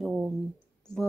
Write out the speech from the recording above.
Đồ.